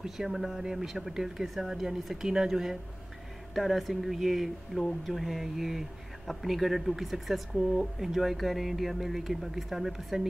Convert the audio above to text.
खुशियाँ मना रहे हैं अमीषा पटेल के साथ, यानी सकीना जो है, तारा सिंह, ये लोग जो हैं ये अपनी गदर 2 की सक्सेस को एंजॉय कर रहे हैं इंडिया में, लेकिन पाकिस्तान में पसंद नहीं।